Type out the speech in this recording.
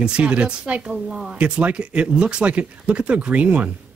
Can see that it's like a lot. It's like, it looks like it. Look at the green one.